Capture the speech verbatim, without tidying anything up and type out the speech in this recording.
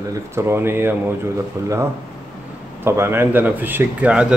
الإلكترونية موجودة كلها. طبعا عندنا في الشقة عدد.